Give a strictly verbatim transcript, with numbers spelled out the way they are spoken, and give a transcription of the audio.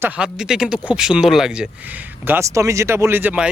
হাত দিতে কিন্তু খুব সুন্দর লাগছে গাছ। তো আমি যেটা বলি যে।